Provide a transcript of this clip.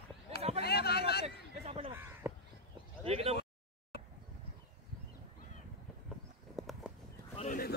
एक नंबर.